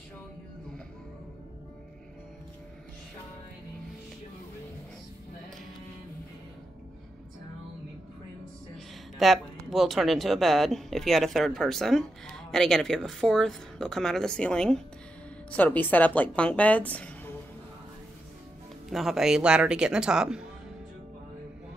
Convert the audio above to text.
That will turn into a bed if you had a third person. And again, if you have a fourth, they'll come out of the ceiling. So it'll be set up like bunk beds. They'll have a ladder to get in the top.